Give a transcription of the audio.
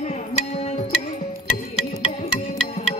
Namaste.